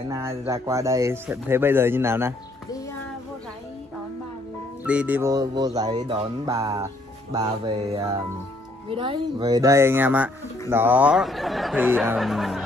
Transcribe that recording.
Na ra qua đây, thế bây giờ như nào nè? Đi vô giấy đón bà về đây. Đi vô giấy đón bà về Về đây. Về đây anh em ạ. Đó thì.